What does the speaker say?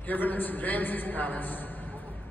Given at St. James's Palace.